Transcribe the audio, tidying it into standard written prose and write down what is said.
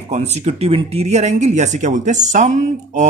Consecutive interior angle, या इसे क्या बोलते हैं, सम।